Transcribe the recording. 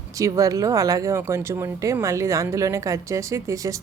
చివర్లో అలాగే కొంచెం ఉంటే మళ్ళీ అందులోనే కట్ చేసి తీసేస్తాను.